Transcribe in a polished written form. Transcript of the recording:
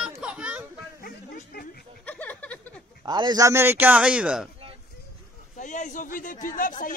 Ah, les Américains arrivent. Ça y est, ils ont vu des pin-up, ça y est.